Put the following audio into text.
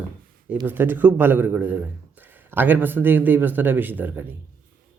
এই প্রশ্নটি খুব ভালো করে করে যাবে। আগের প্রশ্ন থেকে কিন্তু এই প্রশ্নটা বেশি দরকারি।